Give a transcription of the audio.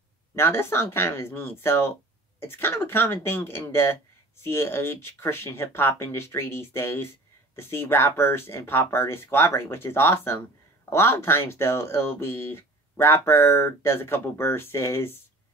Now, this song kind of is neat. So, it's kind of a common thing in the CAH Christian hip-hop industry these days to see rappers and pop artists collaborate, which is awesome. A lot of times, though, it'll be rapper does a couple verses,